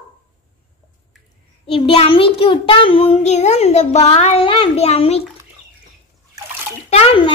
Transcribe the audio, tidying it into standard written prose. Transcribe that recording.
இப்படி அமுக்கி விட்டா முங்கிதும். இந்த பால்லாம் இப்படி அமுக்கி விட்டா.